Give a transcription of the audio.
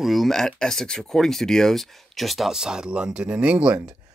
Room at Essex Recording Studios, just outside London in England.